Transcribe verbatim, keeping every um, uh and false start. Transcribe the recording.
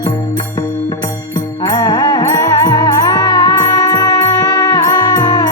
आ.